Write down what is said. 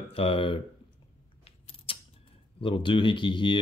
A little doohickey here.